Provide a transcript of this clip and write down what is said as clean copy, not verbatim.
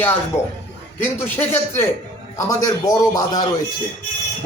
আসব। কিন্তু সেক্ষেত্রে আমাদের বড় বাধা রয়েছে।